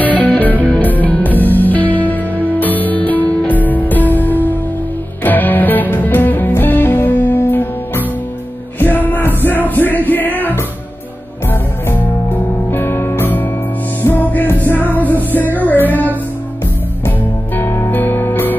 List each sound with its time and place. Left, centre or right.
0.0 s music: centre
11.9 s music: left
17.6 s music: left